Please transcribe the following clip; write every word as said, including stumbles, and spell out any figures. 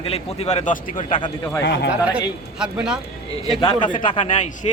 গেলে প্রতিবারে দশটি করে টাকা দিতে হয়। তারা এই থাকবে না, এ- যার কাছে টাকা নেয় সে।